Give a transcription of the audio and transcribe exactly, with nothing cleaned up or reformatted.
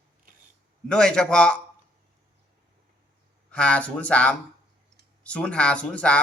โดยเฉพาะ ห้าศูนย์สาม ศูนย์ห้าศูนย์สาม